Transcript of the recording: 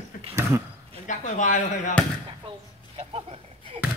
Anh cắt wifi luôn hay sao? Cắt luôn.